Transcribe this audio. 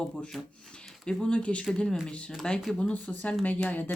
Burcu. Ve bunu keşfedilmemiştir. Belki bunu sosyal medya ya da